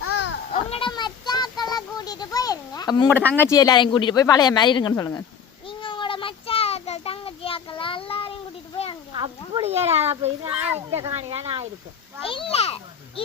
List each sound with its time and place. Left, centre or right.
0.0 s a sound: left
0.5 s child singing: left
9.5 s speech: right
10.4 s speech: centre
10.9 s speech: right
12.2 s a child's voice: centre